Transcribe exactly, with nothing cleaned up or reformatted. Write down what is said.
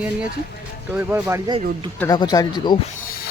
নিয়ে নিয়েছি। তো এবার বাড়ি যাই। রোদ্দুরটা দেখো চারিদিকে, উফ।